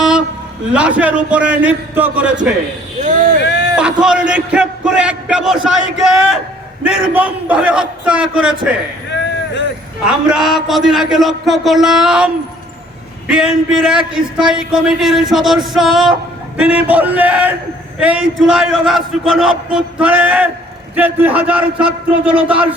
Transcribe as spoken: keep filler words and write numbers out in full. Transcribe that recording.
লাশের উপরে নৃত্য করেছে, পাথর নিক্ষেপ করে এক ব্যবসায়ীকে নির্মমভাবে হত্যা করেছে। আমরা কদিন আগে লক্ষ্য করলাম, বিএনপির এক স্থায়ী কমিটির সদস্য তিনি বললেন, এই জুলাই অগাস্ট গণ অভ্যুত্থানে যে দুই হাজার ছাত্র জনতার।